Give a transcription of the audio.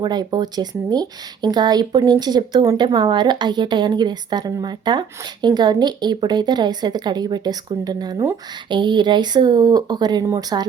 కూడా అయిపోవచ్చేసింది. ఇంకా ఇప్పటి నుంచి చెప్తూ ఉంటే మా వారు అయ్యే టయానికి తెస్తారనమాట. ఇంకా ఇప్పుడైతే రైస్ అయితే కడిగి పెట్టేసుకుంటున్నాను. ఈ రైస్ ఒక 2-3 సార్లు.